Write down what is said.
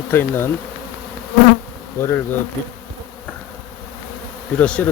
붙어 있는 벌을 그 비로 쓸어.